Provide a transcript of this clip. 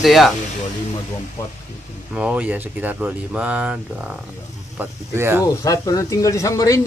Itu ya. 25, 24 gitu. Oh iya, sekitar 25, 24 gitu ya. Itu saya pernah tinggal di Samarinda.